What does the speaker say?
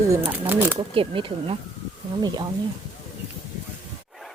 อื่นอ่ะน้ำหมีก็เก็บไม่ถึงนะน้ำหมีเอานี่